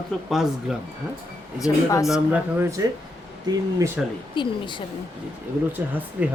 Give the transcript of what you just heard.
মাত্র 5 গ্রাম। হ্যাঁ, এই জন্য এটার নাম রাখা হয়েছে তিন মিশালি। তিন মিশালি। এগুলো হচ্ছে হাসলি।